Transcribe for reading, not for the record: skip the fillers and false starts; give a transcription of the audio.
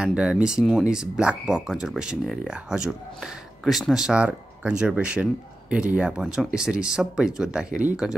And missing one is black buck conservation area. हजुर, Krishnasar conservation area भन्छौँ। यसरी सबै जोड्दाखेरि।